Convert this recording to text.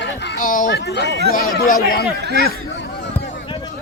Oh, Dulal one piece.